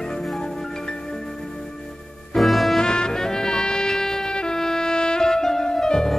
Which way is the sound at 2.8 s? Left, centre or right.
Centre.